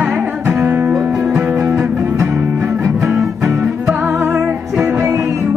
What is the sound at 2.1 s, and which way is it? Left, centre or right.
Music, right.